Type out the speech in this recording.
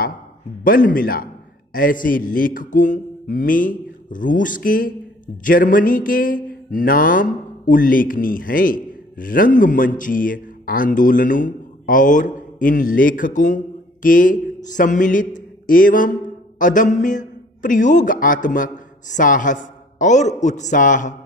बल मिला। ऐसे लेखकों में रूस के, जर्मनी के नाम उल्लेखनीय हैं। रंगमंचीय आंदोलनों और इन लेखकों के सम्मिलित एवं अदम्य प्रयोगात्मक साहस और उत्साह।